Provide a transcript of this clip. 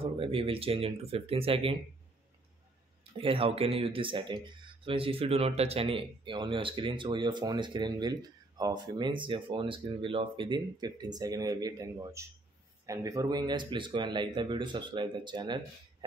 We will change into 15 seconds. Okay, how can you use this setting? So means if you do not touch any on your screen, so your phone screen will off. It means your phone screen will off within 15 seconds. Wait and watch. And before going guys, please go and like the video, subscribe the channel.